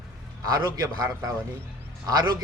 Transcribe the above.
ఆరోగ్య భారతావని, ఆరోగ్య.